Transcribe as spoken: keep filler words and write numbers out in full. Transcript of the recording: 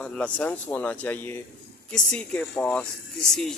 Licence होना चाहिए। किसी के पास किसी।